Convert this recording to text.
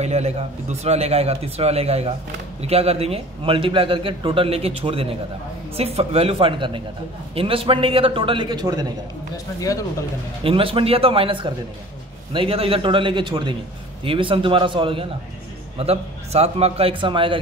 पहले वाले का, फिर दूसरा वाले का आएगा, तीसरा वाले का आएगा। फिर क्या कर देंगे, मल्टीप्लाई करके टोटल लेके छोड़ देने का था, सिर्फ वैल्यू फाइंड करने का था। इन्वेस्टमेंट नहीं दिया तो टोटल लेके छोड़ देने का, इन्वेस्टमेंट दिया तो टोटल करने का, इन्वेस्टमेंट दिया तो माइनस कर देने का, नहीं दिया तो इधर टोटल लेके छोड़ देंगे। तो ये भी सम तुम्हारा सॉल्व हो गया ना, मतलब 7 मार्क का एक सम आएगा।